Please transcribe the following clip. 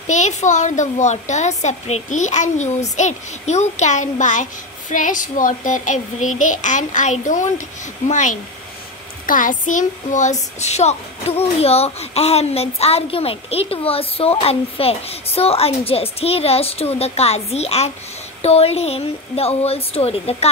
Pay for the water separately and use it. You can buy fresh water every day and I don't mind. Kasim was shocked to hear Ahmed's argument. It was so unfair, so unjust. He rushed to the Qazi and told him the whole story. The